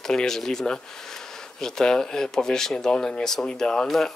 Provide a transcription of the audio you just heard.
Żeliwne, że te powierzchnie dolne nie są idealne,